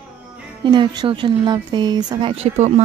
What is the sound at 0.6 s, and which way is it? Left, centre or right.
Speech, centre.